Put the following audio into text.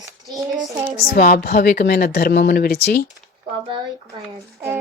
స్వాభావికమైన ధర్మమును విడిచి. స్వాభావికమైన.